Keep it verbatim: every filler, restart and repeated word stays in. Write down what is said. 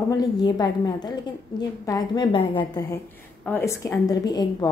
Normally ये bag में आता है, लेकिन ये बैग में बैग आता है और इसके अंदर भी एक बॉक्स।